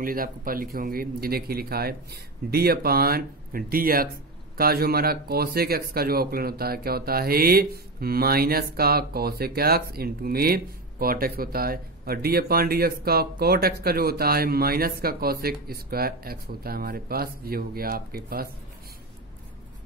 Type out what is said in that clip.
आपके पास लिखे होंगे, ये देखिए लिखा है d अपान डी एक्स का जो हमारा कॉसेक एक्स का जो अवकलन होता है क्या होता है, माइनस का cosec x into में कॉट एक्स होता है, और d अपान डी एक्स का कॉट एक्स का जो होता है माइनस का cosec square x होता है हमारे पास। ये हो गया आपके पास।